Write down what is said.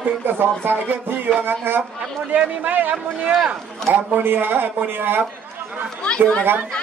เป็นกระสอบทรายเคลื่อนที่ว่างั้นนะครับ แอมโมเนียมีไหมแอมโมเนีย แอมโมเนียครับแอมโมเนียครับ ด้วยนะครับ